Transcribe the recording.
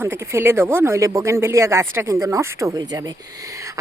থেকে ফেলে দেবো, নইলে বোগেনভেলিয়া গাছটা কিন্তু নষ্ট হয়ে যাবে।